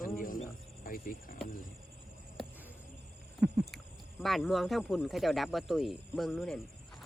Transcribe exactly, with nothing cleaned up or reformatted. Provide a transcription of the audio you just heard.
อันเดียวนะไฟสีขาวนั่นเลย บ้านม่วงทั้งพุ่นเขาเจ้าดับบ่ตุ้ยเบิ่งนู่นนั่น